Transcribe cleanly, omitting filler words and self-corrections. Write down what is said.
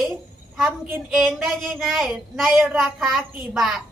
ทำกินเองได้ง่ายๆ ในราคากี่บาท